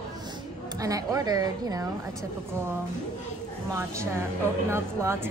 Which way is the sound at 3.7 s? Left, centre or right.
Centre.